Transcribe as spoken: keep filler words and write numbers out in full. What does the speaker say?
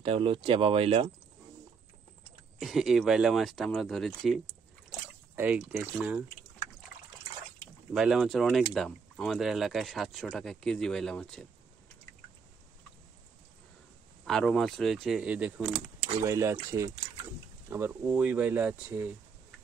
এটা হলো চেবা বাইলা। এই বাইলা মাছটা আমরা ধরেছি। এই দেখ না, বাইলা মাছের অনেক দাম, আমাদের এলাকায় সাতশো টাকা কেজি বাইলা মাছের। আরও মাছ রয়েছে, এই দেখুন, এই বাইলা আছে, আবার ওই বাইলা আছে।